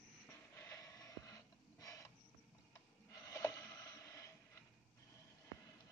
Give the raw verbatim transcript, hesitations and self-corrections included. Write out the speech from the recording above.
(no speech)